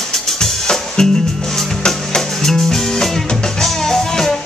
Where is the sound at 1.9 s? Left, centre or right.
Centre.